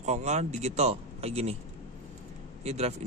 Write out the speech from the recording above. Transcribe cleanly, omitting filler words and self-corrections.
Kalau nggak digital kayak gini. Ini drive.